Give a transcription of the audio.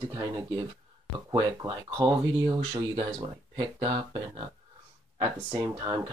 To kind of give a quick like haul video, show you guys what I picked up, and at the same time.